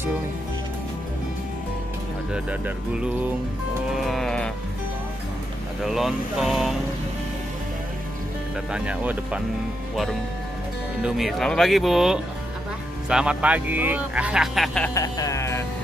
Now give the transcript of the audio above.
Ada dadar gulung, wah, ada lontong. Kita tanya, wah, depan warung Indomie. Selamat pagi, Bu. Apa? Selamat pagi. Oh, pagi.